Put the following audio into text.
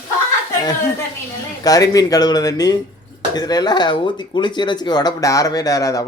கறிமீன் கழுவுற தண்ணி, இதில் எல்லாம் ஊற்றி குளிச்சுன்னு வச்சுக்க உடம்பு நாரவே நாராது.